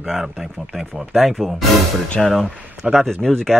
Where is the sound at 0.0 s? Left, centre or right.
Centre.